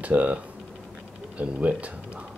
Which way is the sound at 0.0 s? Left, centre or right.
Right.